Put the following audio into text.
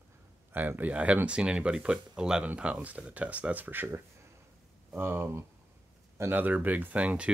I haven't seen anybody put 11 pounds to the test, that's for sure. Another big thing too.